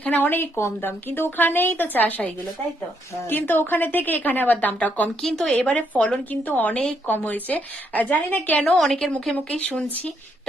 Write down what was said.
এখানে অনেক কম দাম, কিন্তু ওখানেই তো চাষ হয় এগুলো, তাই তো? কিন্তু ওখানে থেকে এখানে আবার দামটা কম। কিন্তু এবারে ফলন কিন্তু অনেক কম হয়েছে, জানি না কেন, অনেকের মুখে মুখেই শুনছি।